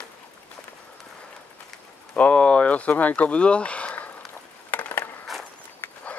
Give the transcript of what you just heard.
Og jeg vil simpelthen gå videre.